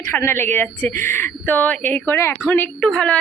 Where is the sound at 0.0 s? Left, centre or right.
Left.